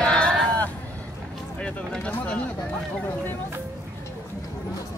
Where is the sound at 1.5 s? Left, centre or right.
Centre.